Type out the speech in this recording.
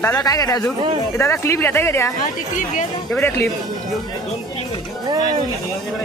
दादा, काय घेताय अजून? ए दादा, क्लिप घेताय का त्या? ते क्लिप.